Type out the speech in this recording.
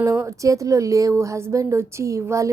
చేతిలో లేవు, హస్బెండ్ వచ్చి ఇవ్వాలి.